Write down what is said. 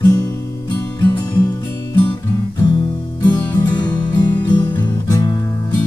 (no speech)